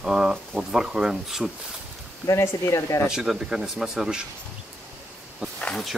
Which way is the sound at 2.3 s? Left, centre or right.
Left.